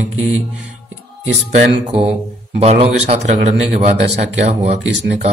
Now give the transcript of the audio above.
कि इस पेन को बालों के साथ रगड़ने के बाद ऐसा क्या हुआ कि इसने।